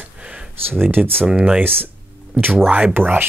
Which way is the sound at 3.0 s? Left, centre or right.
Right.